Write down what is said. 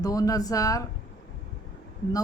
2009.